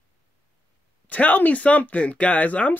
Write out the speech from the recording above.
Tell me something, guys. I'm